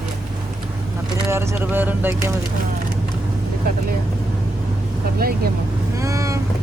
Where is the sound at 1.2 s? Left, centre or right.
Centre.